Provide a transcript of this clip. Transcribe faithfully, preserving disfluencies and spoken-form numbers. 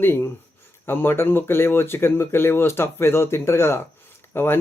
ఆ mutton ముక్కలేవో, chicken ముక్కలేవో, stuff ఏదో తింటారు కదా, అవన్నీ.